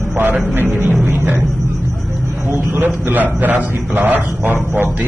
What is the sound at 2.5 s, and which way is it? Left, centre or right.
A man's voice, right.